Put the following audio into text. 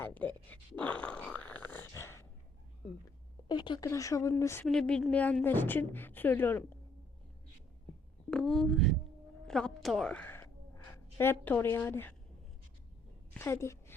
Geldi. Evet arkadaşlar, bunun ismini bilmeyenler için söylüyorum. Bu Raptor. Raptor yani. Hadi.